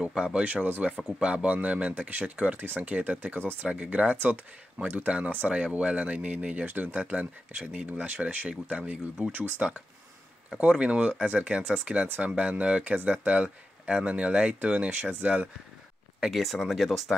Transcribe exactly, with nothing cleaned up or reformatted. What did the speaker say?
Európába is, ahol az UEFA kupában mentek is egy kört, hiszen kiejtették az osztrák Grazot, majd utána a Sarajevo ellen egy négy négyes döntetlen és egy négy nullás vereség után végül búcsúztak. A Corvinul ezerkilencszázkilencvenben kezdett el elmenni a lejtőn, és ezzel egészen a negyedosztály.